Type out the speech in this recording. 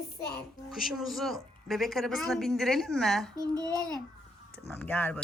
Kuşumuzu bebek arabasına bindirelim mi? Bindirelim. Tamam, gel bakalım.